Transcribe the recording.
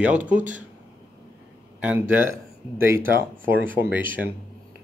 Output and the data for information.